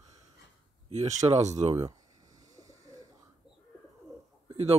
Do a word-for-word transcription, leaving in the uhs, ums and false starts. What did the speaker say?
I jeszcze raz zdrowia. I do